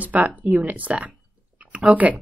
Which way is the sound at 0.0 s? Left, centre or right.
Right.